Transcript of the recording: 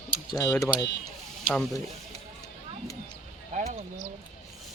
जावेद भाई तांबे.